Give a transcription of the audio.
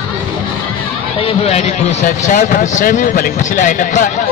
Thank you for adding to Essential. Para serve you, balik pa sila in.